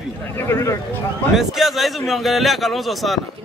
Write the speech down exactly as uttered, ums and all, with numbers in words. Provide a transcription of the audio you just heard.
Nimesikia saa hizi umeongelelea Kalonzo sana.